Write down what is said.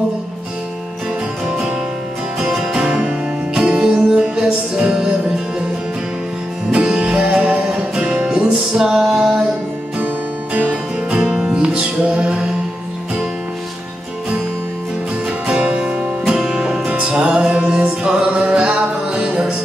This, giving the best of everything we had inside. We tried. Time is unraveling us.